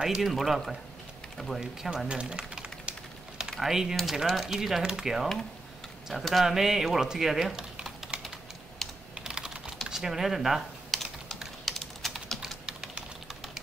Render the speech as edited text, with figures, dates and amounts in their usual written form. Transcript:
아이디는 뭐로 할까요? 아, 뭐야, 이렇게 하면 안 되는데. 아이디는 제가 1이라 해볼게요. 자, 그 다음에 이걸 어떻게 해야 돼요? 실행을 해야 된다.